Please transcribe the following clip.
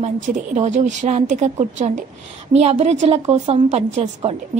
మంచిది. ఈరోజు విశ్రాంతిగా కూర్చోండి. మీ అభిరుచుల కోసం పనిచేసుకోండి.